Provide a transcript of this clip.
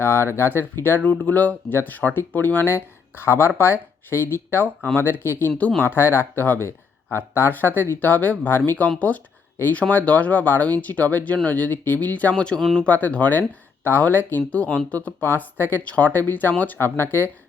আর গাছের ফিডার রুটগুলো যাতে সঠিক পরিমাণে খাবার পায় সেই দিকটাও আমাদেরকে কিন্তু মাথায় রাখতে হবে। আর তার সাথে দিতে হবে ভার্মি কম্পোস্ট। এই সময় 10 বা 12 ইঞ্চি টবের জন্য যদি টেবিল চামচ অনুপাতে ধরেন তাহলে কিন্তু অন্তত 5 থেকে 6 টেবিল চামচ আপনাকে।